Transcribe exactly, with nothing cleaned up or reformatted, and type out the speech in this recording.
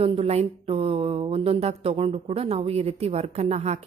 ಒಂದು ಲೈನ್ ಒಂದೊಂದಾಗಿ ತಗೊಂಡು ಕೂಡ ನಾವು ಈ ರೀತಿ ವರ್ಕನ್ನು ಹಾಕಿ.